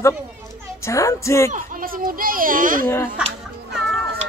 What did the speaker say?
Tetap cantik. Oh, masih muda ya? Iya.